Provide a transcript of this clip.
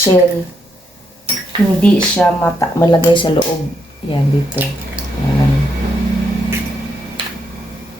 Shell. Hindi siya malagay sa loob. Yan, dito. Yan.